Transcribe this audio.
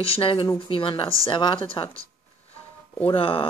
Nicht schnell genug, wie man das erwartet hat. Oder.